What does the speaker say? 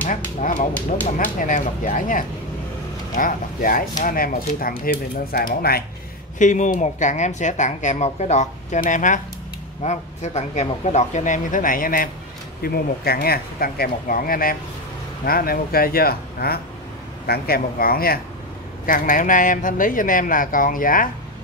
H đó, mẫu mực nước 5H nha anh em, đọc giải nha. Đó, đọc giải đó, anh em mà sưu tầm thêm thì nên xài mẫu này. Khi mua một cần em sẽ tặng kèm một cái đọt cho anh em ha. Đó, sẽ tặng kèm một cái đọt cho anh em như thế này nha anh em. Khi mua một cần nha, sẽ tặng kèm một ngọn nha anh em. Đó, anh em ok chưa? Đó, tặng kèm một ngọn nha. Cần này hôm nay em thanh lý cho anh em là còn giá.